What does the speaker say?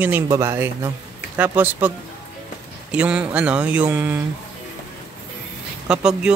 Yun na yung babae, no? Tapos pag yung ano, yung kapag yung